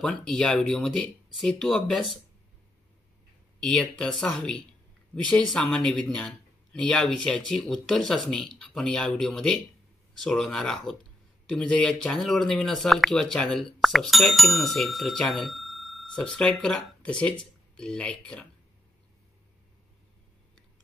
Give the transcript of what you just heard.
आपण या व्हिडिओमध्ये सेतू अभ्यास इयत्ता 6वी विषय सामान्य विज्ञान आणि या विषयाची उत्तर चाचणी आपण या व्हिडिओमध्ये सोडवणार आहोत. तुम्ही जर या चॅनलवर नवीन असाल किंवा चॅनल सबस्क्राईब केलं नसेल तर चॅनल सबस्क्राईब करा, तसेच लाईक करा.